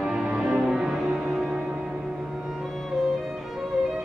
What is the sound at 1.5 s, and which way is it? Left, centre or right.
Music, right.